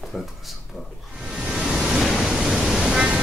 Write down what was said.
Très très sympa.